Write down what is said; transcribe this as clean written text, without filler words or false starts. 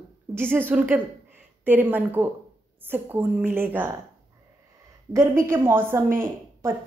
जिसे सुनकर तेरे मन को सुकून मिलेगा। गर्मी के मौसम में।